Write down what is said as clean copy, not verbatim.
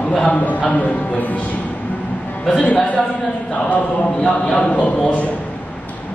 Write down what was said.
因为他们有唯一性。可是你们还是要去找到说你要如何剥选。